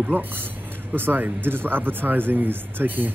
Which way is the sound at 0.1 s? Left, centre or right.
Right.